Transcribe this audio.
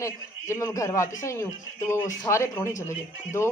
जब मैं घर वापस आई हूँ तो वो सारे ਪਰੌਣੇ चले गए। दो।